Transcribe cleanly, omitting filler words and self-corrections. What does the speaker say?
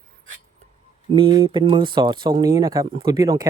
มีเป็นมือสอดทรงนี้นะครับ คุณพี่ลองแค